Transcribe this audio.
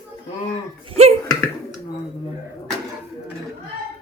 ಹ್ಞೂ.